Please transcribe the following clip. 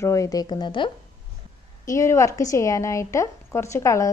Draw ചെയ്തേക്കുന്നത്. ഈ ഒരു വർക്ക് ചെയ്യാനായിട്ട് കുറച്ച് കളേഴ്സ്.